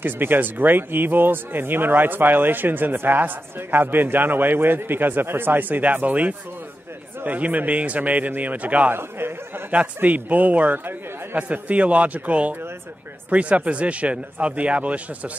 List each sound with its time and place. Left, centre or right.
0.0 s speech: right
10.0 s speech: right